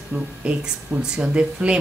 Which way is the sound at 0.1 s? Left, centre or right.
Right.